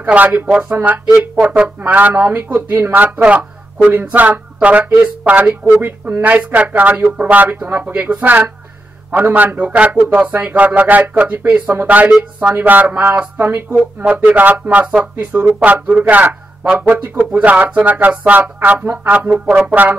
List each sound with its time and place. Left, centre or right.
0.0 s speech: right